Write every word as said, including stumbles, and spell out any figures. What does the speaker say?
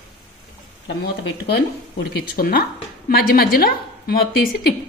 ఇట్లా మూత పెట్టుకొని ఉడికించుకుందాం. మధ్య మధ్యలో మూత తీసి తిప్పు.